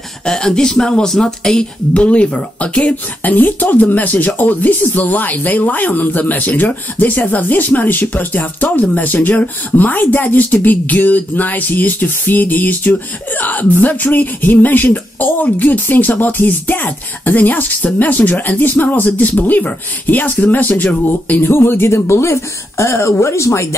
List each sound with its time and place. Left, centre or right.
0.2 s a woman's voice: centre; by 23.7 s left